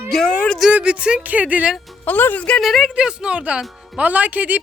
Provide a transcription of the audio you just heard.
Gördüğü bütün kediler. Allah Rüzgar, nereye gidiyorsun oradan? Vallahi kediyi